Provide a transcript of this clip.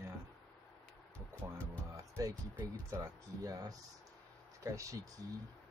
啊，有看无啊？8支8支16支啊，这届4支。